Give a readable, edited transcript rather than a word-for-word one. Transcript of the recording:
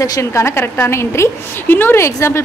டிரான்சாக்ஷனுக்கான கரெக்டான என்ட்ரி. இன்னொரு எக்ஸாம்பிள்.